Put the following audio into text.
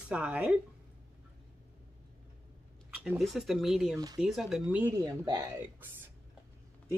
Side. And this is the medium. These are the medium bags.